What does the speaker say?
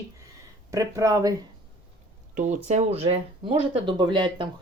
Приправи, то це вже можете додати там.